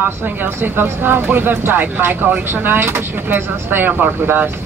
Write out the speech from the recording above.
Fasten your seatbelts now, pull them tight. My colleagues and I wish you a pleasant stay on board with us.